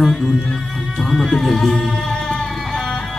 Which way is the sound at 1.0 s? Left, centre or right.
Centre.